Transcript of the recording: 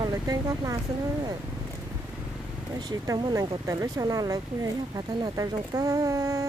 Là trên có là xin nữa cái gì tao muốn năng có tới lúc sau nó lại cũng hay phải thằng nào tao trong cơ.